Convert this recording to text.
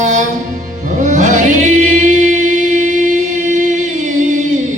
Hari.